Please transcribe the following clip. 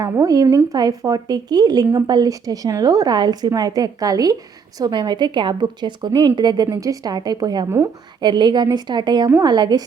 Evening 5:40కి Lingampalli స్టేషన్లో రాయలసీమ అయితే ఎక్కాలి. సో మేమైతే క్యాబ్ బుక్ చేసుకుని ఇంటి దగ్గర నుంచి స్టార్ట్ అయిపోయాము. ఎర్లీగానే స్టార్ట్ అయ్యాము. అలాగే.